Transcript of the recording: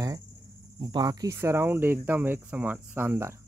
है, बाकी सराउंड एकदम एक समान शानदार।